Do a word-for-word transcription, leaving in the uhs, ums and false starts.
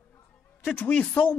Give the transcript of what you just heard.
这主意馊。